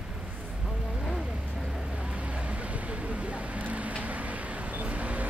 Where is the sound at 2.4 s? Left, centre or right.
Right.